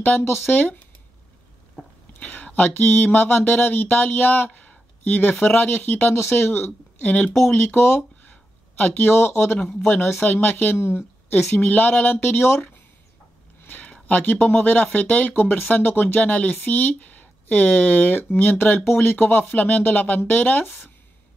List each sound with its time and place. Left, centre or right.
0.5 s speech: left
2.1 s speech: left
4.6 s a sound: left
5.4 s speech: left
8.2 s a sound: left
9.8 s speech: left
10.8 s speech: left
13.6 s a sound: left
14.0 s speech: left
15.3 s speech: left